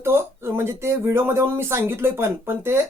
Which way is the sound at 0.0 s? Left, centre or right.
Right.